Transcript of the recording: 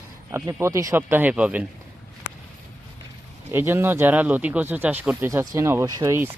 আপনি প্রতি সপ্তাহে পাবেন। এই জন্য যারা লতি কচু চাষ করতে চাচ্ছেন অবশ্যই।